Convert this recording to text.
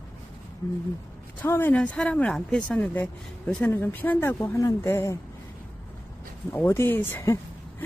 처음에는 사람을 안 피했었는데 요새는 좀 피한다고 하는데 어디.